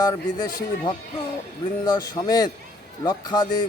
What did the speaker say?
বিদেশি ভক্তবৃন্দ সমেত লক্ষাধিক।